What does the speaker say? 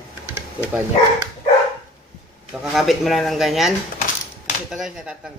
So, ganyan. So, kakabit mo lang ng ganyan. Kasi ito guys, natatanggal.